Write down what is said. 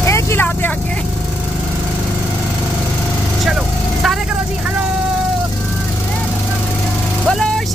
एक ही लाते आगे। चलो सारे करो जी, हेलो बोलो।